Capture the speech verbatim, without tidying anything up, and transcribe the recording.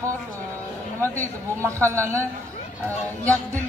Bor, nima deydi, bu mahallani yakdil.